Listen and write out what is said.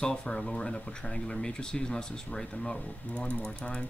Solve for our lower and upper triangular matrices, and let's just write them out one more time.